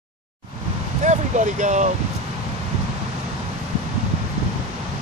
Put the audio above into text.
Everybody go.